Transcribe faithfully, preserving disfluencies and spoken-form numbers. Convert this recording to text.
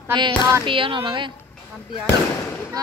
Eh, lampion makanya. Lampion.